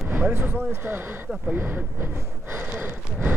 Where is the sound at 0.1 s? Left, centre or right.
Right.